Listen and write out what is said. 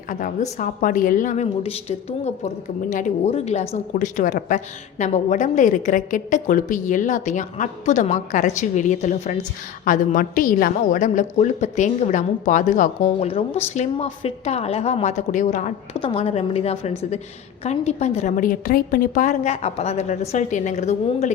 அதாவது சாப்பாடு எல்லாமே முடிச்சுட்டு தூங்க போகிறதுக்கு முன்னாடி ஒரு கிளாஸும் குடிச்சிட்டு வர்றப்ப நம்ம உடம்புல இருக்கிற கெட்ட கொழுப்பு எல்லாத்தையும் அற்புதமாக கரைச்சி வெளியே தள்ளும் ஃப்ரெண்ட்ஸ். அது மட்டும் இல்லாமல் உடம்புல கொழுப்பை தேங்க விடாமல் பாதுகாக்கும். உங்களை ரொம்ப ஸ்லிம்மாக, ஃபிட்டாக, அழகாக மாற்றக்கூடிய ஒரு அற்புதமான ரெமடி தான் ஃப்ரெண்ட்ஸ் இது. கண்டிப்பாக இந்த ரெமடியை ட்ரை பண்ணி பாருங்கள். அப்போ தான் அதோட ரிசல்ட் என்னங்கிறது உங்களுக்கு.